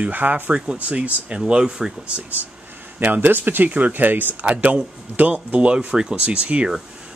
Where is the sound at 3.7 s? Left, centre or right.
Right.